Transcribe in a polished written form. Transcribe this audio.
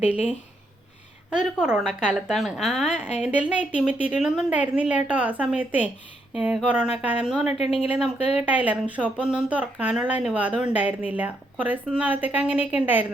അതൊരു കൊറോണ കാലത്താണ്. എന്റെ നൈറ്റി മെറ്റീരിയലൊന്നും ഉണ്ടായിരുന്നില്ല കേട്ടോ ആ സമയത്തേ. കൊറോണ കാലം എന്ന് പറഞ്ഞിട്ടുണ്ടെങ്കിൽ നമുക്ക് ടൈലറിങ് ഷോപ്പൊന്നും തുറക്കാനുള്ള അനുവാദം ഉണ്ടായിരുന്നില്ല. കുറേ നാളത്തേക്ക് അങ്ങനെയൊക്കെ ഉണ്ടായിരുന്നു.